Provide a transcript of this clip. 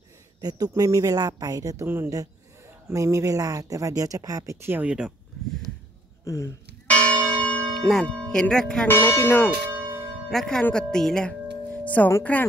แต่ตุ๊กไม่มีเวลาไปเด้อตรงนู้นเด้อ ไม่มีเวลา แต่ว่าเดี๋ยวจะพาไปเที่ยวอยู่ดอก นั่น เห็นระฆังไหมพี่น้อง ระฆังก็ตีแล้ว สองครั้ง